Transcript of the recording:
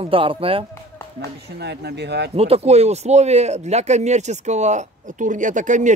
Стандартная. Начинает набегать. Ну, такое условие для коммерческого турнира. Это коммерческий.